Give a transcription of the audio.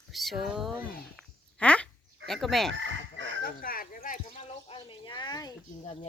ผู้ชม ฮะ ยังก็แม่ ประกาศอยากได้ก็มาลกเอาแม่ยาย กินกับ